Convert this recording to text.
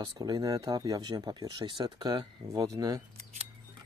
Teraz kolejny etap. Ja wziąłem papier 600 wodny.